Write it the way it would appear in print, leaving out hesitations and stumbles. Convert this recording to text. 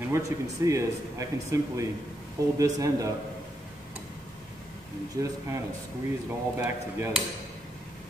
And what you can see is I can simply hold this end up and just kind of squeeze it all back together.